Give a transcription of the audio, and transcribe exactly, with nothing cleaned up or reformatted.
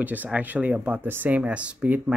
Which is actually about the same as Speedmax.